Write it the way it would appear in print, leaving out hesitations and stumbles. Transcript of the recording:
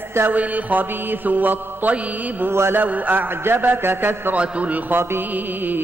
يستوي الخبيث والطيب ولو أعجبك كثرة الخبيث.